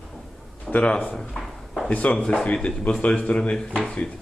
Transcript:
Тераса. І сонце світить, бо з тої сторони не світить.